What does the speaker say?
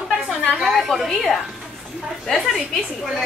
Personaje de por vida. Debe ser difícil.